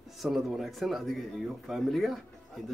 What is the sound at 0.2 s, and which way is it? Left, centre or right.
Speech, centre.